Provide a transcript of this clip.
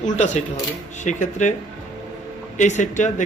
উল্টা সাইডে হবে। সেক্ষেত্রে এই সাইডটা।